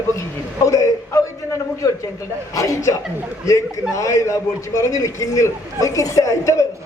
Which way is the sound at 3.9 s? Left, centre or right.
Left.